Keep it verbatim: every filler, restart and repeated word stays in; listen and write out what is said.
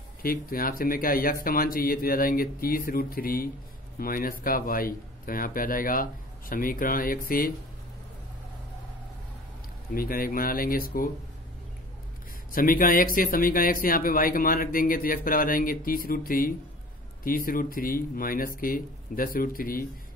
ठीक, तो यहाँ से हमें क्या यक्स का मान चाहिए, तो आ जाएंगे तीस root three minus का वाई। तो यहाँ पे आ जाएगा समीकरण एक से, समीकरण एक बना लेंगे इसको, समीकरण एक से समीकरण एक से यहाँ पे y का मान रख देंगे तो x बराबर आएंगे तीस रूट थ्री तीस root three minus के दस रूट थ्री।